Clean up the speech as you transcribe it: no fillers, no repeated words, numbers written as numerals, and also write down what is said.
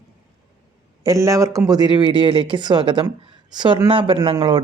എല്ലാവർക്കും പുതിയൊരു വീഡിയോയിലേക്ക് സ്വാഗതം. സ്വർണ്ണാഭരണങ്ങളോട്.